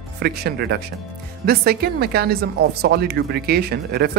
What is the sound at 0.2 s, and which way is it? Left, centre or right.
A woman's voice, right.